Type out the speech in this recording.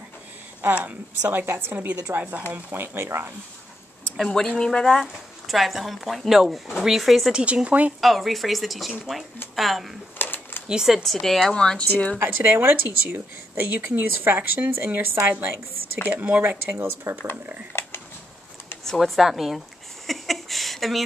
So like that's going to be the drive the home point later on. And what do you mean by that? Drive the home point. No, rephrase the teaching point. Oh, rephrase the teaching point. You said today I want you. Today I want to teach you that you can use fractions and your side lengths to get more rectangles per perimeter. So what's that mean? It means